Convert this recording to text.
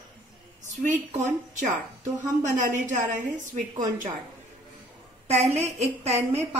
Sweet corn चाट। तो हम बनाने जा रहे हैं स्वीट कॉर्न चाट। पहले एक पैन में